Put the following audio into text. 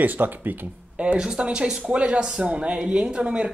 É stock picking? É justamente a escolha de ação, né? Ele entra no mercado.